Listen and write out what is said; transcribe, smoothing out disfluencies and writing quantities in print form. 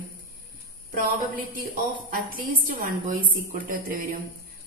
Probability of at least one boy is equal to എത്ര വരും?